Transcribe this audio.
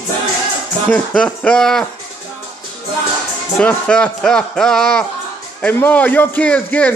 Hey, Ma, your kids getting.